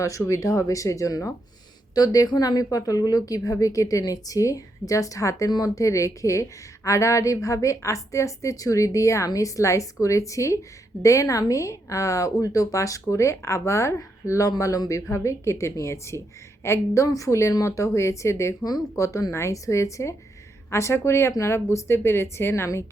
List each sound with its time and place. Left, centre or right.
0.0 s a woman's voice: left
2.0 s a woman's voice: left